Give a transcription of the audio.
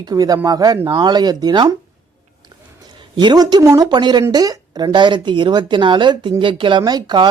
விதமாக நாளைய தினம் 23/12/2024 திங்கட்கிழமை.